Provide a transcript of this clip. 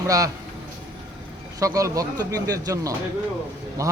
আমরা সকল ভক্তবৃন্দের জন্য।